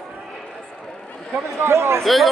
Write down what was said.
There you go.